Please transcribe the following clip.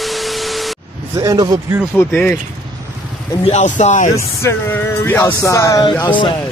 It's the end of a beautiful day. And we outside. Yes, sir. We outside. We outside.